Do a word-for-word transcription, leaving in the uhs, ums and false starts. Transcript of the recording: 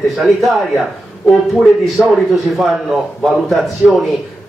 Sanitaria, oppure di solito si fanno valutazioni.